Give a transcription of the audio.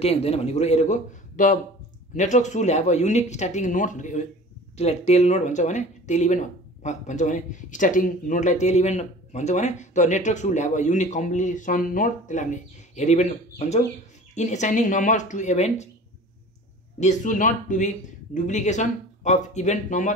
केही हुँदैन भन्ने कुरो हेरेको। The network should have a unique starting node भनेको त्यसलाई टेल नोड भन्छ भने, टेल इभेन्ट भन्छ भने, स्टार्टिङ नोडलाई टेल इभेन्ट भन्छ भने the network should have a unique completion node, त्यसलाई हामीले हेड इभेन्ट भन्छौँ। In assigning numbers to event, this should not to be duplication of event number.